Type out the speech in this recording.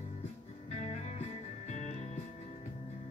(no speech)